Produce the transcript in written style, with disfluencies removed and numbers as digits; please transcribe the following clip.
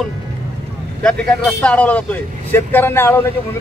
त्या ठिकाणी रस्ता अडवला जातोय. शेतकऱ्यांना अडवण्याची भूमिका.